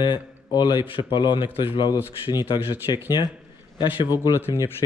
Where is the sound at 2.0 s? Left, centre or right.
Right.